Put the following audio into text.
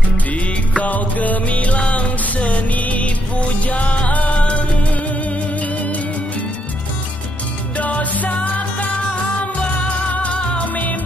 Di kau gemilang seni pujaan, dosakah hamba.